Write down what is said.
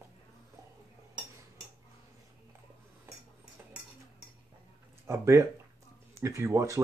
I bet if you watch